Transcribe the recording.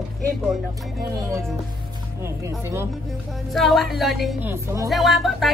Ìbò ọ̀nà. Mo jù. Ǹ mọ́. Sọ wá lọ ni. Ṣé wàá bọ́ta?